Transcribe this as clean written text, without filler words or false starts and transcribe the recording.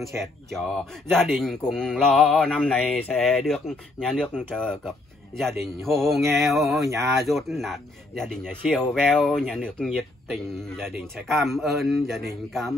Xét cho gia đình cùng lo, năm nay sẽ được nhà nước trợ cấp. Gia đình hộ nghèo, nhà dốt nát, gia đình xiêu vẹo, nhà nước nhiệt tình, gia đình sẽ cảm ơn, gia đình cảm.